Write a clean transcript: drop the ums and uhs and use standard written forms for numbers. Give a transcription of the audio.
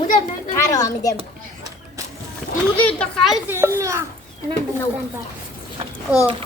আরো আমি দেব। মুদি তো খাইছে না। ও।